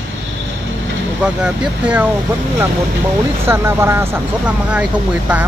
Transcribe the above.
Vâng, tiếp theo vẫn là một mẫu Nissan Navara sản xuất năm 2018.